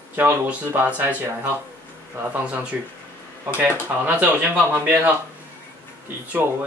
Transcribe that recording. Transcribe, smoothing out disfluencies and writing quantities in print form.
就要螺丝把它拆起来哈，把它放上去。OK，好，那这我先放旁边哈。底座。